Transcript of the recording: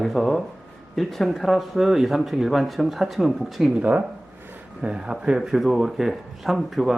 그래서 1층 테라스, 2, 3층 일반층, 4층은 복층입니다. 네, 앞에 view도 이렇게 산 view가.